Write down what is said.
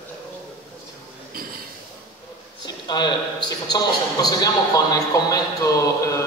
Sì, proseguiamo con il commento.